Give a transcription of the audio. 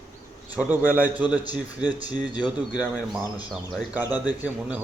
ছোটোবেলায় চলেছি ফিরেছি, যেহেতু গ্রামের মানুষ আমরা, এই কাদা দেখে মনে।